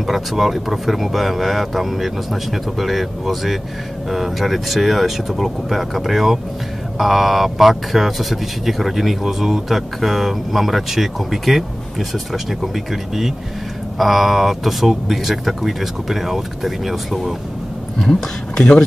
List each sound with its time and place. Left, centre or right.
0.0 s speech: centre
18.6 s speech: centre